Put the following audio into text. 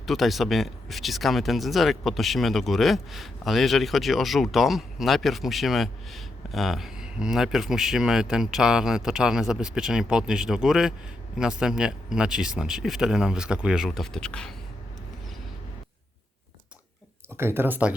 Tutaj sobie wciskamy ten dzyndzelek, podnosimy do góry, ale jeżeli chodzi o żółtą, najpierw musimy to czarne zabezpieczenie podnieść do góry i następnie nacisnąć i wtedy nam wyskakuje żółta wtyczka. Ok, teraz tak,